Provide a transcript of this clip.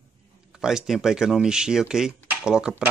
Faz tempo aí que eu não mexi, ok? Coloca pra